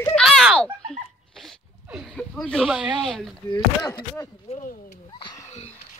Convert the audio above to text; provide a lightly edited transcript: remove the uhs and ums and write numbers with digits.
Ow! Look at my hands, dude.